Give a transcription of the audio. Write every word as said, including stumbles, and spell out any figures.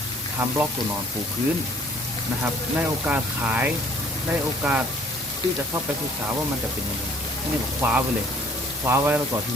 ทำบล็อกตัวหนอนปูพื้น นะครับในโอกาสขายได้โอกาสที่จะเข้าไปศึกษาว่ามันจะเป็นยังไงนี่ก็คว้าไปเลย คว้าไว้แล้วก็ที